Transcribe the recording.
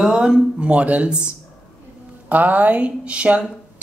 Learn modals. I shall.